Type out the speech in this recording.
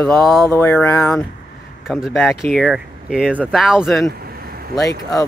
All the way around, comes back here, is 1,000 Lake of